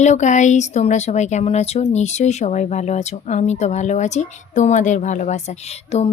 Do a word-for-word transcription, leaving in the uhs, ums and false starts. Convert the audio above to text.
Hello guys, তোমরা সবাই কেমন আছো? নিশ্চয়ই সবাই ভালো আছো। আমি তো ভালো আছি তোমাদের ভালোবাসায়। তোমরা।